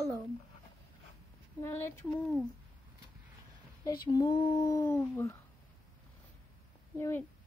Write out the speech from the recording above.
Now let's move. Let's move.